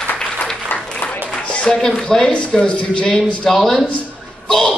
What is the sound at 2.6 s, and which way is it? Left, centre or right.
Speech, left.